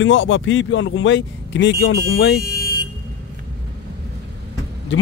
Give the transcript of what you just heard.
Lyngngoh ba phi ong da kumwei, kine ki ong da kumwei.